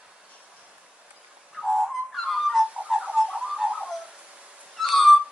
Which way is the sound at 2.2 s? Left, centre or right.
Centre.